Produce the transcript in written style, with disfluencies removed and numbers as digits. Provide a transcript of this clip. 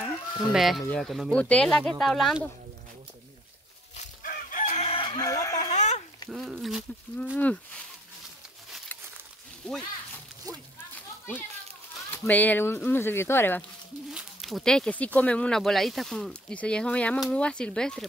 Ve. Usted es la que está hablando. Uy, uy, uy. Me dijeron unos suscriptores, va. Ustedes que sí comen una voladita con, dice, y eso me llaman uva silvestre.